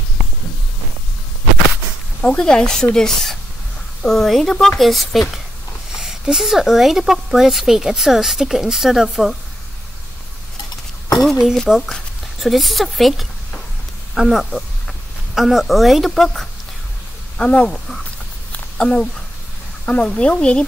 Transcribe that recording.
Okay guys, so this ladybug is fake. This is a ladybug, but it's fake. It's a sticker instead of a real ladybug. So this is a fake. I'm a ladybug. I'm a real ladybug.